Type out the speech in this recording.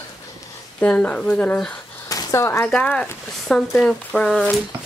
Then we're gonna, so I got something from